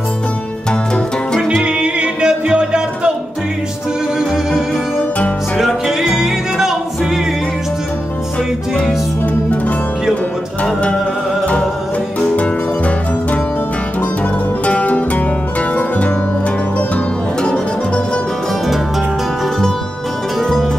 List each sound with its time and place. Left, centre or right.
0.7 s music: centre
1.6 s music: centre
4.2 s music: centre
10.6 s music: left
12.4 s music: left
14.6 s music: left
17.4 s music: left
20.3 s music: centre